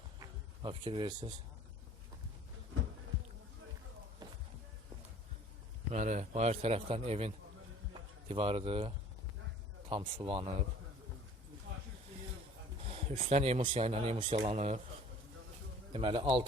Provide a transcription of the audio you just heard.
Bax, fikir verirsiniz. Deməli, bayır tərəfdən evin divarıdır. Tam suvanıb. Üstdən emulsiya ilə emulsiyalanıb. Deməli, alt.